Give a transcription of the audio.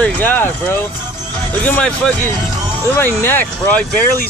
God, bro. Look at my neck, bro. I barely